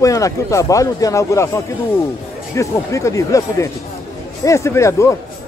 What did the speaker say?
Acompanhando aqui o trabalho de inauguração aqui do Descomplica de Vila Prudente. Esse vereador